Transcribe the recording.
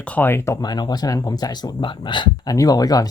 Coin ตบมาเนาะเพราะฉะนั้นผมจ่าย0 บาทมา อันนี้บอกไว้ก่อน